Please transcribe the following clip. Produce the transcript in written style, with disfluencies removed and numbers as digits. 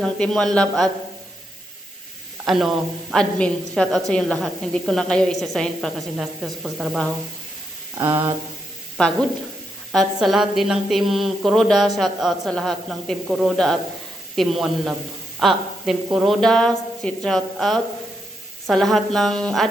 Ng Team One Love at admin. Shout out sa inyo lahat. Hindi ko na kayo isasahin pa kasi nasa ko sa trabaho. At pagod. At sa lahat din ng Team Kuroda, shout out sa lahat ng Team Kuroda at Team One Love. Team Kuroda, shout out sa lahat ng